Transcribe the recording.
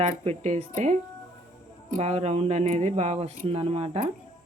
Dot పెట్టేస్తే బాగా round అనేది బాగా వస్తుంది అనమాట.